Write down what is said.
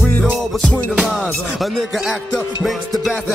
Read all between the lines. A nigga act up makes the bastard.